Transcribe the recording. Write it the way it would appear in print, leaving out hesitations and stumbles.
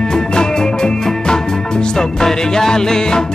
Στο Περιγιάλι.